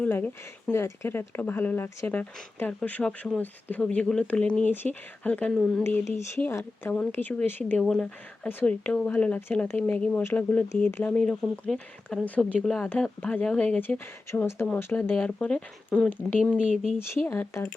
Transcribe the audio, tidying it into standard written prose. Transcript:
লাগে, কিন্তু আজকের এতটা ভালো লাগছে না। তারপর সমস্ত সবজিগুলো তুলে নিয়েছি, হালকা নুন দিয়ে দিয়েছি, আর তেমন কিছু বেশি দেবো না। আর শরীরটাও ভালো লাগছে না, তাই ম্যাগি মশলাগুলো দিয়ে দিলাম এরকম করে, কারণ সবজিগুলো আধা ভাজা হয়ে গেছে। সমস্ত মশলা দেওয়ার পরে ডিম দিয়ে দিয়েছি, আর তারপর।